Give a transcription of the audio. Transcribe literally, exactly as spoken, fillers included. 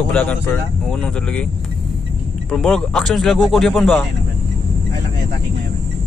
Padagan per unong sa lagi. Pero murag action sila Goku diapon ba? Ay lang kaya taking mayor.